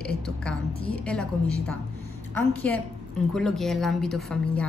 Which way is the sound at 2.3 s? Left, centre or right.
Centre.